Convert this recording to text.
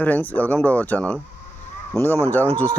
Friends, welcome to our channel. ముందుగా మన channel చూస్తున్న